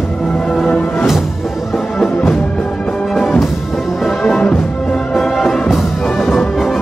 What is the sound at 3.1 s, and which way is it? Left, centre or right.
Music, centre.